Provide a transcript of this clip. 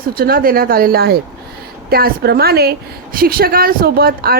सूचना देण्यात आलेल्या आहेत. त्याचप्रमाणे शिक्षकांसोबत.